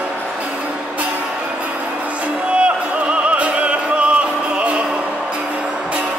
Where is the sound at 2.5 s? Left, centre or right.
Right.